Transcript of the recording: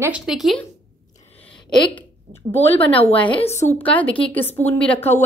Next देखिए, एक बोल बना हुआ है सूप का। देखिए एक स्पून भी रखा हुआ।